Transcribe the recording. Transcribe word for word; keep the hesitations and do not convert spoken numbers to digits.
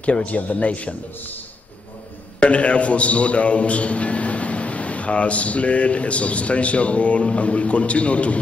Security of the nation. The Air Force, no doubt, has played a substantial role and will continue to.